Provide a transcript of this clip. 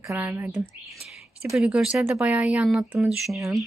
Karar verdim. İşte böyle görsel de bayağı iyi anlattığını düşünüyorum.